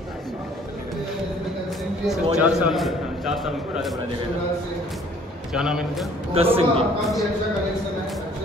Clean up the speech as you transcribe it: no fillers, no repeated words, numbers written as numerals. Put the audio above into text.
4 साल, 4 साल उनको राजा बना दिया गया था। क्या नाम है इनका? गज सिंह जी।